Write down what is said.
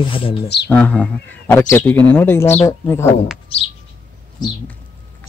හදන්න. ආ හා. අර කැපිගෙන එනකොට ඊළඟට මේක හදනවා.